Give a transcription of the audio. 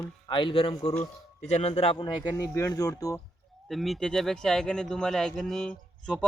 Oil गरम करू, त्याच्यानंतर आपण आहे का नाही बेंड जोडतो. तर मी त्याच्यापेक्षा आहे का नाही तुम्हाला आहे का नाही सोपा.